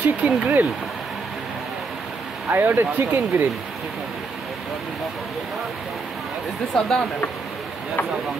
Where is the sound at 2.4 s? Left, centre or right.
Right.